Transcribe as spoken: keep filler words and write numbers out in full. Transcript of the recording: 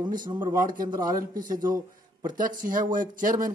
उन्नीस number ward के अंदर R L P से जो प्रत्याशी है वो एक चेयरमैन।